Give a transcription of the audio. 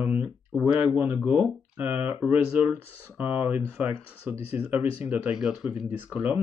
Where I want to go. Results are in fact, so this is everything that I got within this column.